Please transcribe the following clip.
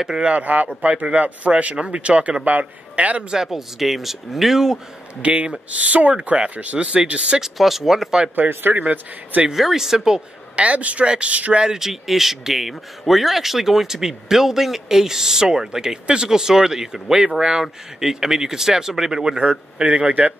Piping it out hot, we're piping it out fresh, and I'm going to be talking about Adam's Apples Games' new game, Swordcrafter. So this is ages 6 plus, 1 to 5 players, 30 minutes. It's a very simple abstract strategy-ish game where you're actually going to be building a sword, like a physical sword that you can wave around. I mean, you could stab somebody, but it wouldn't hurt, anything like that.